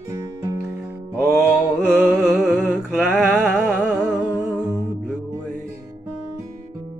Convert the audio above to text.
All the clouds blew away.